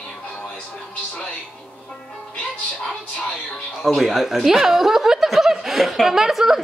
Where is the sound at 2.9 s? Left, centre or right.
Centre.